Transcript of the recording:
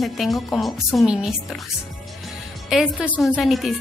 Tengo como suministros. Esto es un sanitizante.